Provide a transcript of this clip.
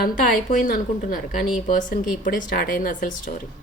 అంతా అయిపోయింది అనుకుంటున్నారు, కానీ ఈ పర్సన్కి ఇప్పుడే స్టార్ట్ అయింది అసలు స్టోరీ.